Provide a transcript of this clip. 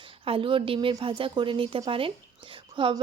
আলু ও ডিমের ভাজা করে নিতে পারেন।